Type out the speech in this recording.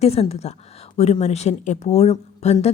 സത്യസന്ധത. ഒരു മനുഷ്യൻ എപ്പോഴും ബന്ധ.